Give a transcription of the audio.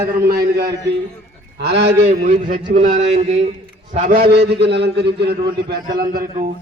నాయన గారికి, అలాగే మొయిది సత్యనారాయణకి, సభా వేదికను అలంకరించినటువంటి పెద్దలందరికీ.